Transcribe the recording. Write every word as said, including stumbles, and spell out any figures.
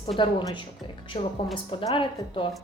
Подаруночок. Якщо ви комусь подарите, то.